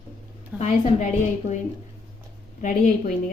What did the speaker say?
పాయసం ready అయిపోయింది.